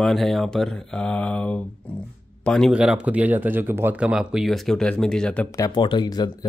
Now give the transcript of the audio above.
है यहाँ पर पानी वगैरह आपको दिया जाता है, जो कि बहुत कम आपको यूएस के होटल्स में दिया जाता है। Tap water.